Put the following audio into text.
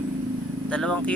2